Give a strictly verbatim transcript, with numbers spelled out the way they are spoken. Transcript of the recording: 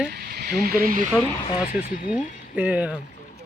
Zoom કરીને દેખાડું. આ છે સીપુ ડેમ.